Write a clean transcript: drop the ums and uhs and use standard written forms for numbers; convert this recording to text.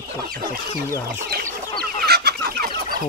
Tuk a si a.